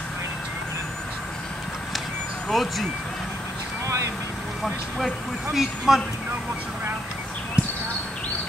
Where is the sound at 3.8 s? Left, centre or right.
Right.